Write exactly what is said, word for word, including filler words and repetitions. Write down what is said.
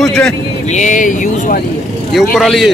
ये यूज वाली है, ये ऊपर वाली है।